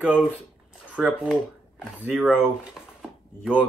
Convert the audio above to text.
Triple Zero yogurt.